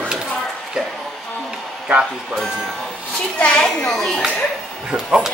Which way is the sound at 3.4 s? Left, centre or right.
Centre.